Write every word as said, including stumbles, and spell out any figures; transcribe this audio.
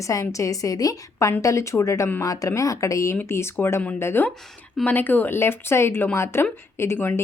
వ్యవసాయం చేసేది పంటలు చూడడం మాత్రమే, అక్కడ ఏమి తీసుకోవడం ఉండదు. మనకు లెఫ్ట్ సైడ్లో మాత్రం ఇదిగోండి.